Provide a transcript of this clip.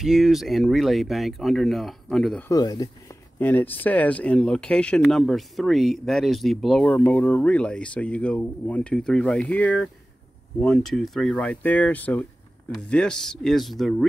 Fuse and relay bank under the hood, and it says in location number 3, that is the blower motor relay. So you go 1, 2, 3 right here, 1, 2, 3 right there. So this is the